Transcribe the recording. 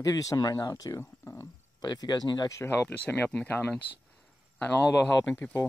I'll give you some right now too. But if you guys need extra help, just hit me up in the comments. I'm all about helping people.